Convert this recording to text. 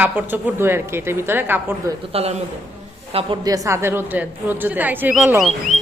কাপড় চোপড় ধোয় আর কি, এটার ভিতরে কাপড় ধোয়, দোতলার মধ্যে কাপড় দিয়ে ছাদে রোদ্রে রোদ্রে দেয়। সেই বলো।